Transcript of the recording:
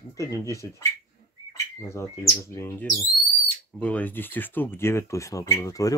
Это дней 10 назад или за 2 недели. Было из 10 штук, 9 точно оплодотворено.